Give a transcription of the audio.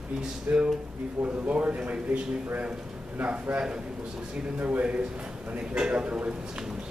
Be still before the Lord and wait patiently for him. Do not fret when people succeed in their ways, when they carry out their wicked schemes.